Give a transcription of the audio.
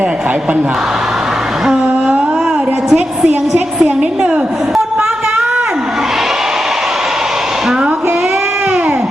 ก้ไขปัญหา เออ เดี๋ยวเช็คเสียงเช็คเสียงนิดหนึ่งหมดปราการ โอเค